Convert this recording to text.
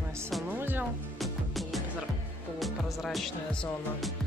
Санузел, такой полупрозрачная зона.